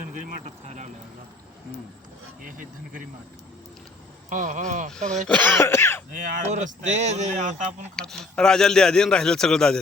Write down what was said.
धनगरी माठात खायला लागला. हे आहे धनगरी माठ. हो हो सगळे. हे यार मस्त आहे. आता आपण खात नसतो. राजाला द्या आधी आणि राहिलं सगळं दादा.